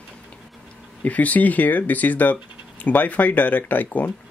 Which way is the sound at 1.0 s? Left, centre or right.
Left.